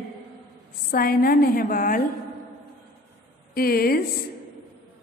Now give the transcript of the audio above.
Saina Nehwal is.